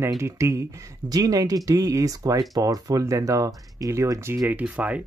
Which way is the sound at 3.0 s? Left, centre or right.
Right.